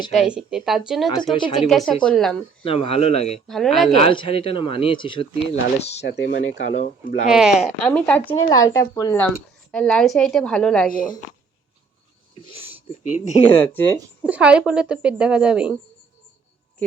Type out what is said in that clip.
সেটাই সেটাই, তার জন্য তো তোকে আজকে শাড়ি পরছিস। জিজ্ঞাসা করলাম। না, ভালো লাগে। আর ভালো লাগে। লাল শাড়িটা না মানিয়েছে সত্যি, লালের সাথে মানে কালো ব্লাউজ। হ্যাঁ, আমি তার জন্য লালটা পরলাম, আর লাল শাড়িটা ভালো লাগে। পেট দিকে যাচ্ছে। তো শাড়ি পরলে তো পেট দেখা যাবেই।